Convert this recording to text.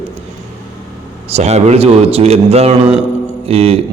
സഹാബികൾ ചോദിച്ചു, എന്താണ് ഈ